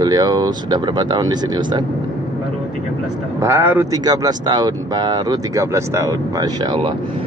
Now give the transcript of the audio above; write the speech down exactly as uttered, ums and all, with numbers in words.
Beliau sudah berapa tahun di sini, Ustaz? Baru tiga belas tahun. Baru tiga belas tahun, baru tiga belas tahun, Masya Allah.